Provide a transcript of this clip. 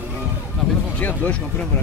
Tinha dois, comprei um pra